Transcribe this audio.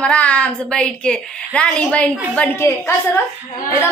आराम से बैठ के रानी बन बन के का सरोज एकदम।